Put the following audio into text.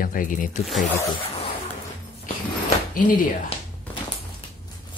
Yang kayak gini tuh kayak gitu. Ini dia.